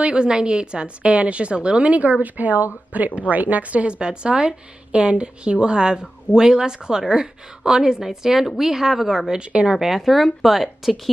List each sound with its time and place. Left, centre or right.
0.0 s a woman's voice: right
1.9 s a woman's voice: right; by 9.3 s centre
9.3 s a woman's voice: right
9.7 s speech: centre